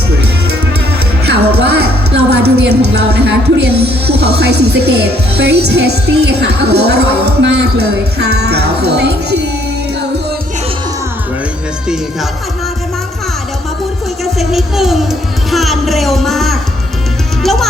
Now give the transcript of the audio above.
ค่ะบอกว่าลาวาทุเรียนของเรานะคะ ทุเรียนภูเขาไฟศรีสะเกษ very tasty ค่ะ ก็คืออร่อยมากๆเลยค่ะ ครับผม Thank you. ขอบคุณค่ะ Very tasty ครับ ถัดมากันบ้างค่ะ เดี๋ยวมาพูดคุยกันสักนิดหนึ่งทานเร็วมาก ระหว่าง